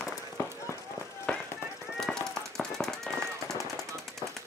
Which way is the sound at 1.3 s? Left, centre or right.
Centre.